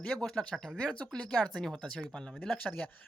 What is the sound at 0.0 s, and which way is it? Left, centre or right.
Speech, left.